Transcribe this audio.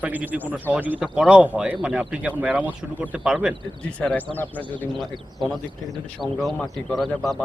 আপনাকে যদি কোনো সহযোগিতা করাও হয়, মানে আপনি কি এখন মেরামত শুরু করতে পারবেন? জি স্যার, এখন আপনার যদি কোনো দিক থেকে যদি সংগ্রহ মাটি করা যায় বা।